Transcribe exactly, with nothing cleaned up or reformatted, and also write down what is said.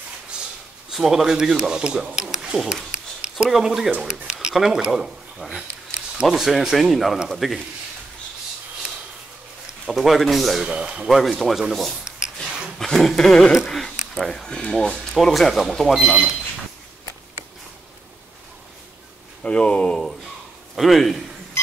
スマホだけでできるから得やろ。そうそう。それが目的やろ、俺。金儲けちゃうでも。はい、まず千、千人にならなんかできへん。あとごひゃくにんぐらいいるから、ごひゃくにん友達呼んでこない。はい、もう登録せんやったらもう友達になんない。はいよーい、始め。